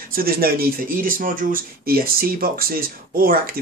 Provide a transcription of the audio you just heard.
So there's no need for EDIS modules, ESC boxes, or active